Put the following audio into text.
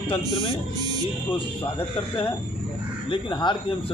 लोकतंत्र में जीत को स्वागत करते हैं, लेकिन हार की हम।